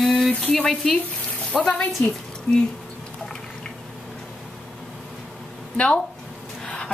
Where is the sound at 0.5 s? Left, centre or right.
Centre.